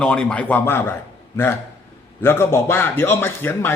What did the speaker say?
นี่หมายความว่าอะไรนะ แล้วก็บอกว่าเดี๋ยวเอามาเขียนใหม่